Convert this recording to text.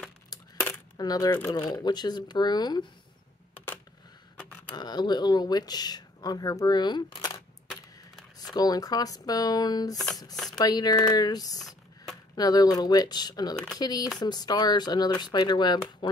Another little witch's broom. A little witch on her broom. Skull and crossbones, spiders, another little witch, another kitty, some stars, another spider web, one